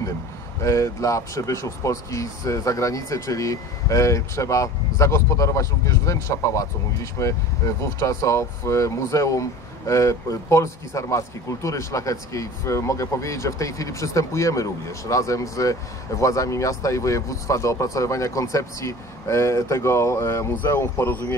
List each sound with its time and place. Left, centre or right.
0.6 s speech: left